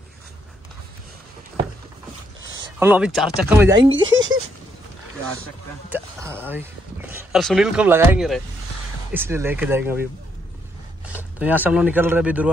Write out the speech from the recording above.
हम लोग अभी चार चक्का में जाएंगे। चार चक्का। और सुनील को हम लगाएंगे रे, इसलिए लेके जाएंगे अभी। तो यहाँ से हम लोग निकल रहे हैं अभी दुर्वा।